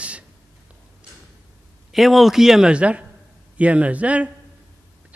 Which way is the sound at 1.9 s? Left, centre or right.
Centre.